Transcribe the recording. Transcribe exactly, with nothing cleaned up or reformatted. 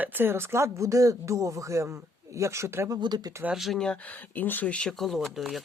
Цей розклад буде довгим, якщо треба буде підтвердження іншою ще колодою.